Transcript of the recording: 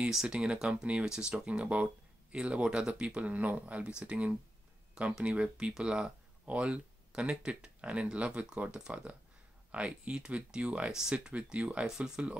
Sitting in a company which is talking about ill about other people? No, I'll be sitting in company where people are all connected and in love with God the Father. I eat with you, I sit with you, I fulfill.